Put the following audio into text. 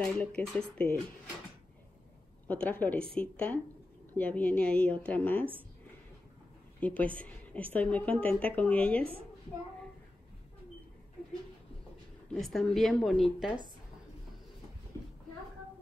Trae lo que es otra florecita, ya viene ahí otra más. Y pues estoy muy contenta con ellas. Están bien bonitas.